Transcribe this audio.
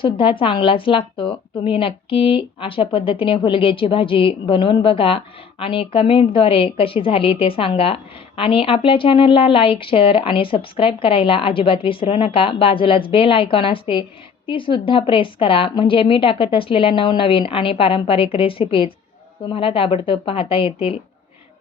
सुद्धा चांगलाच लागतो. तुम्ही नक्की अशा पद्धतीने हुलग्याची भाजी बनवून बघा आणि कमेंटद्वारे कशी झाली ते सांगा. आणि आपल्या चॅनलला लाईक, शेअर आणि सबस्क्राईब करायला अजिबात विसरू नका. बाजूलाच बेल आयकॉन असते, तीसुद्धा प्रेस करा, म्हणजे मी टाकत असलेल्या नवनवीन आणि पारंपरिक रेसिपीज तुम्हाला ताबडतोब पाहता येतील.